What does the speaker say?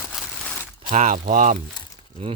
ผ้าพร้อม